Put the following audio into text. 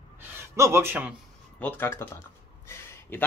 Ну, в общем, вот как-то так. Итак,